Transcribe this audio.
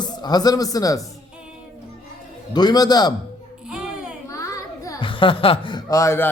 Hazır mısınız? Duymadım. Evet. Hayır.